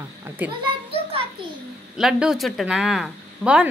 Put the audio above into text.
తిను. లడ్డు చుట్టనా? బాగుంది.